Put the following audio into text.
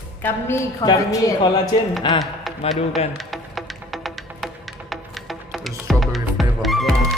Gummy คอลลา Gummy เจน คอลลาเจนอ่ะ มาดูกัน The strawberry flavor.